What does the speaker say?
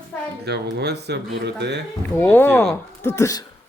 Для волосся, бороди. О, тут ж.